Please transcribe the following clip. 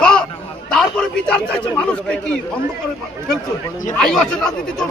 তারপরে বিচার চাইছে, মানুষকে কি অন্ধকারে ফেলছে? আইওয়াসের রাজনীতি।